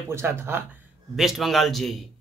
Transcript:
पूछा था waste Bengal JEE.